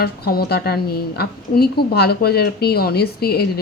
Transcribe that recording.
ক্ষমতাটা নেই। উনি খুব ভালো করে জানেন আপনি অনেস্টলি এই।